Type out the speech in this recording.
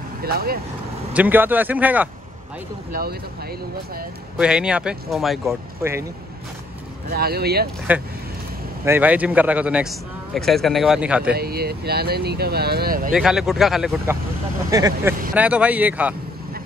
खिलाओगे? जिम के बाद तो आइसक्रीम खाएगा? भाई तुम खिलाओगे तो खा ही लूंगा शायद। कोई है ही नहीं यहाँ पे। ओ my God, कोई है ही नहीं। अरे आगे भैया। नहीं भाई, जिम कर रखा तो नेक्स्ट एक्सरसाइज करने के बाद नहीं खाते। ये खिलाना नहीं का बनाना है भाई। ये खा ले गुटखा, खा ले गुटखा। नहीं तो भाई ये खा।